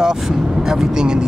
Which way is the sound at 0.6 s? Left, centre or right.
Centre.